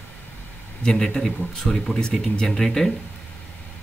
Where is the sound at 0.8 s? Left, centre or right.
Centre.